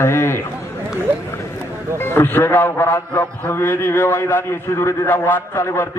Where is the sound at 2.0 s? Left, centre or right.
Left.